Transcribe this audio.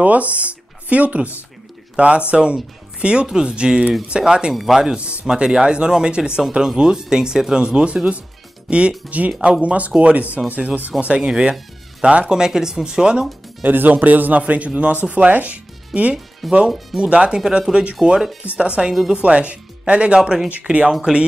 Os filtros, tá? São filtros de, sei lá, tem vários materiais. Normalmente eles são translúcidos, tem que ser translúcidos e de algumas cores. Eu não sei se vocês conseguem ver, tá? Como é que eles funcionam? Eles vão presos na frente do nosso flash e vão mudar a temperatura de cor que está saindo do flash. É legal pra gente criar um clima.